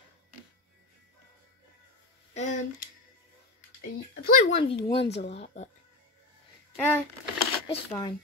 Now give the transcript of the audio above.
And I play 1v1s a lot, but it's fine.